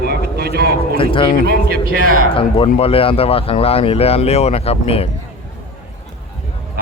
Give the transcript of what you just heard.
หัวเป็นตัวโยกหมุน ตีเป็นวงเก็บแช่ ข้างบนบ่แลนแต่ว่าข้างล่างนี่แลนเร็วนะครับ เมฆ